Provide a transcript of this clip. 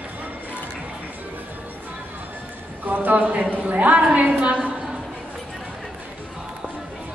Kotonte tulee A-ryhmä.